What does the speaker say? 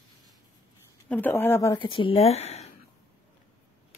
نبدأ على بركة الله.